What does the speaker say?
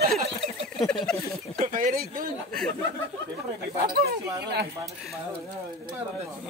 Pairate dun. Siyempre, may banat si Maro. May banat si Maro.